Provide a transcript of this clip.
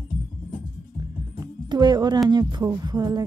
Tu'we ora ña pho.